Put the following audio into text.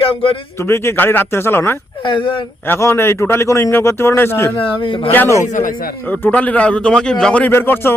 তুমি কি গাড়ি রাত্রে চালাও না? হ্যাঁ স্যার। এখন এই টোটালি কোনো ইনকাম করতে পারো না আজকে? না, আমি কেন? টোটালি তোমাকে যখনই বের করছো।